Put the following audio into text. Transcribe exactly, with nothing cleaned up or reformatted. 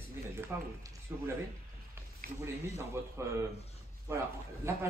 Mais je ne vais pas vous. Est-ce que vous l'avez? Je vous l'ai mis dans votre... Euh, voilà, la page.